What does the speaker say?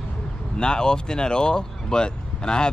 Not often at all, but, and I have